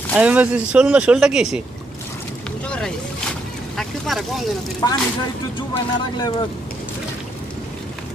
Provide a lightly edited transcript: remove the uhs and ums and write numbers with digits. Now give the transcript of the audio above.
আমি বলছি শোলটা কি হয়েছে? থাকতে পারে কম। পানিটা একটু জুবাই না রাখলে।